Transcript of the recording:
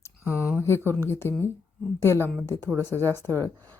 हे करून घेते मी तेलामध्ये थोडंसं जास्त वेळ.